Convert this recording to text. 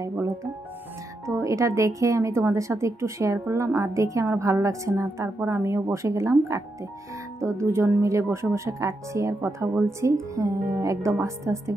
বলো তো। তো এটা দেখে আমি তোমাদের সাথে একটু শেয়ার করলাম, আর দেখে আমার ভালো লাগছে না, তারপর আমিও বসে গেলাম কাটতে। তো দুজন মিলে বসে বসে কাটছি আর কথা বলছি, একদম আস্তে আস্তে।